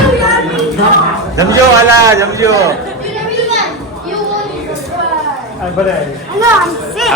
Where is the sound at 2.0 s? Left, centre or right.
Centre.